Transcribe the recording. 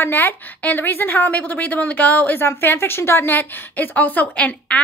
And the reason how I'm able to read them on the go is on fanfiction.net is also an